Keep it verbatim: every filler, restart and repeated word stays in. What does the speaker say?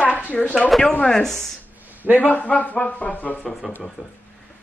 Hier zo. Jongens. Nee, wacht, wacht, wacht, wacht, wacht, wacht, wacht, wacht.